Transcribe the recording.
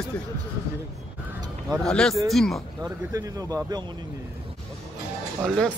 Alex Tima. Na regretter nino ba bengo nini? Alex.